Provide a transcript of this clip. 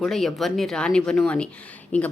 కూడా ఎవరిని రానివ్వను అని. ఇంకా.